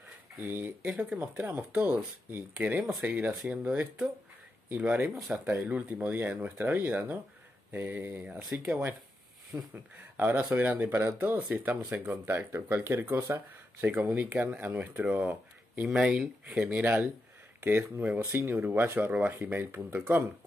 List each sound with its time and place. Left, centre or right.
0.4 s speech: right
0.8 s speech: centre
1.7 s speech: right
2.5 s speech: centre
5.1 s speech: centre
5.6 s speech: centre
12.3 s speech: right
17.6 s speech: right